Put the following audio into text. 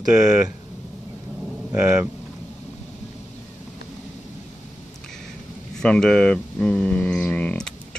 From the